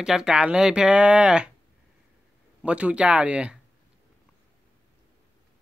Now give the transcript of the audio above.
จัดการเลยแพ้ บ่ทูจ้าดิ